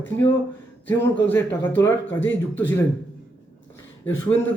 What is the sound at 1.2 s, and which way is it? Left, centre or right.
Speech, centre.